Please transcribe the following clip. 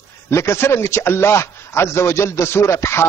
لکه څرنګه چې الله عز وجل د سورت.